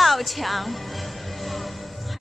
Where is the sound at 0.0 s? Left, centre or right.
Centre.